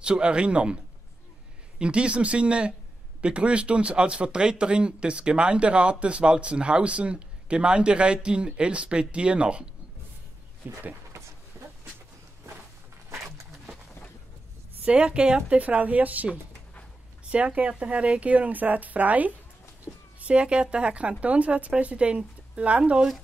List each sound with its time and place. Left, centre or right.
0.0 s speech: right
1.8 s speech: right
10.6 s speech: right
11.6 s dog: right
14.9 s speech: right
17.3 s speech: right